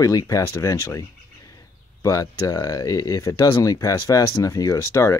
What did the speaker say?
Leak past eventually, but if it doesn't leak past fast enough and you go to start it,